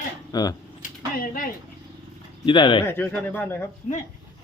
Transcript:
เออ แม่อยากได้ ยี่ได้เลย แม่เชิญเข้าในบ้านหน่อยครับ นี่